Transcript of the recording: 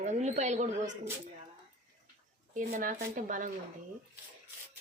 ఉల్లిపాయలు కూడా కోస్తుంది. ఏంది నాకంటే బలంగా ఉంది.